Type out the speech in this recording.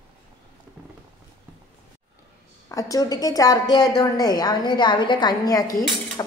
അച്ചൂട്ടിക്ക് ഛർദി ആയതുകൊണ്ടേ അവന് രാവിലെ കഞ്ഞിയാക്കി.